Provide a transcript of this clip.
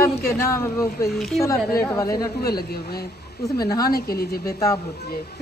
के ना वो सोलर प्लेट वाले ना टूए लगे हुए हैं, उसमें नहाने के लिए जो बेताब होती है।